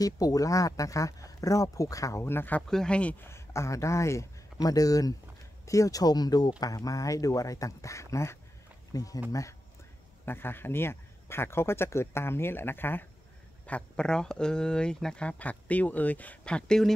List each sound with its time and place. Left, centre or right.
0.0 s speech: left
2.2 s speech: left
2.7 s speech: centre
3.2 s speech: left
4.6 s speech: left
6.6 s speech: left
8.9 s speech: left
10.2 s speech: left
13.7 s speech: centre